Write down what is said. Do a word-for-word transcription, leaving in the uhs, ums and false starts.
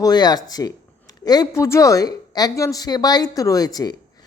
হয়ে আসছে। এই পুজোয় একজন সেবাইত রয়েছে।